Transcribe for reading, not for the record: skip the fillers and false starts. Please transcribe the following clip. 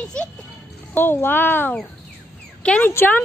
Oh wow. Can you jump?